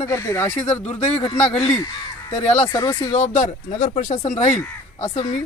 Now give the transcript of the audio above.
करते. अशी जर दुर्दैवी घटना घडली तर याला सर्वस्वी जबाबदार नगर प्रशासन राहील असं मी.